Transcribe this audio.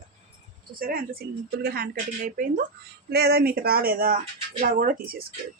చూసారా ఎంత సింపుల్గా హ్యాండ్ కటింగ్ అయిపోయిందో. లేదా మీకు రాలేదా ఇలా కూడా తీసేసుకోవచ్చు.